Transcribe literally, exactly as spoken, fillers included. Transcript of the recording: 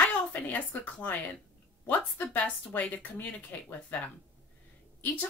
I often ask a client, what's the best way to communicate with them? Each of